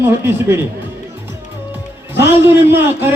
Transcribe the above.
ಹುಟ್ಟಿಸಬೇಡಿ. ಸಾಲದು ನಿಮ್ಮ ಕರೆ.